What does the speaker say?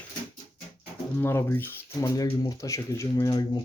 Bunlara büyük ihtimal ya yumurta çekeceğim veya yumurta.